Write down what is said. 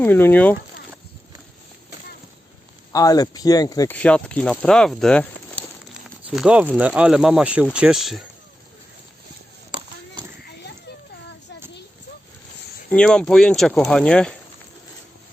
Miluniu. Ale piękne kwiatki, naprawdę. Cudowne, ale mama się ucieszy. A jakie to za wilcy? Nie mam pojęcia, kochanie.